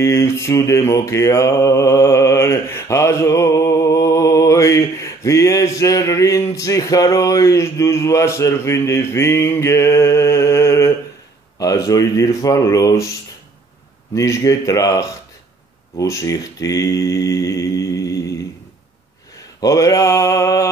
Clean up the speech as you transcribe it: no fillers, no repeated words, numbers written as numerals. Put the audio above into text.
צו דעם אקעאן, אזוי ווי עס רינט זיך ארויס דאס וואסער פון די פינגער, אזוי דיר פארלאזט, נישט געטראכט וואס איך טו. אבער.